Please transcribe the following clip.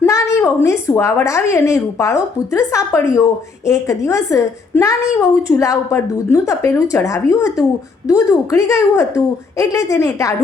નાની વહુને સુવાવડ આવી અને રૂપાળો પુત્ર સાંપડ્યો. એક દિવસ નાની વહુ ચૂલા ઉપર દૂધનું તપેલું ચઢાવ્યું હતું. દૂધ ઉકળી ગયું હતું એટલે તેને ટાઢું.